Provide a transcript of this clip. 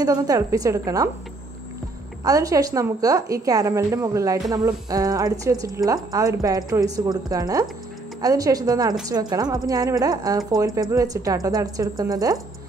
ഇതൊന്ന് തിളപ്പിച്ചെടുക്കണം. അതിനുശേഷം നമുക്ക് ഈ കാരമലിന്റെ മുകളിലായിട്ട് നമ്മൾ അടിച്ചു വെച്ചിട്ടുള്ള ആ ഒരു ബാറ്റർ ഒഴിച്ച് കൊടുക്കുകയാണ്. അതിനുശേഷം ഇതൊന്ന് അടച്ചു വെക്കണം. അപ്പോൾ ഞാനിവിടെ ഫോയിൽ പേപ്പർ വെച്ചിട്ടാട്ടോ അത് അടച്ചെടുക്കുന്നത്.